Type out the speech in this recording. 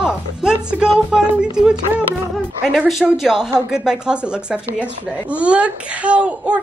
Let's go finally do a trail run. I never showed y'all how good my closet looks after yesterday. Look how